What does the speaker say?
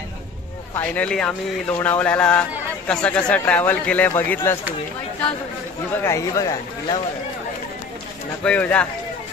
Finally आम्ही लोणावळ्याला कसं कसं ट्रॅव्हल केलंय बघितलंच तुम्ही. ही बघा, ही बघा, हिला बघा. नको येऊ जा.